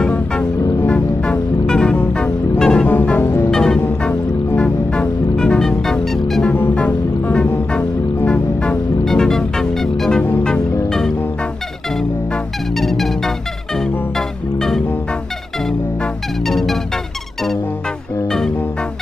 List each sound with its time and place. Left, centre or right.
0.0 s music: centre
2.9 s music: left
3.4 s music: centre
6.5 s music: left; by 11.1 s centre
12.7 s music: centre
16.0 s music: centre